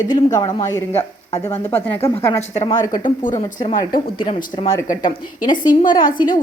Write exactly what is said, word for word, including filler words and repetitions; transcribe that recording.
எதிலும் கவனமாக இருங்க. அது வந்து பார்த்தீங்கன்னாக்கா மகம் நட்சத்திரமாக இருக்கட்டும், பூர்வ நட்சத்திரமாக இருக்கட்டும், உத்திரம் நட்சத்திரமாக இருக்கட்டும். ஏன்னா சிம்ம ராசியில.